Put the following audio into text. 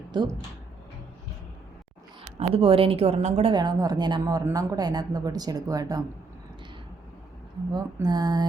അതുപോലെ എനിക്ക് ഒരെണ്ണം കൂടെ വേണമെന്ന് പറഞ്ഞാൽ അമ്മ ഒരെണ്ണം കൂടെ അതിനകത്തുനിന്ന് പൊട്ടിച്ചെടുക്കുക കേട്ടോ. അപ്പോൾ.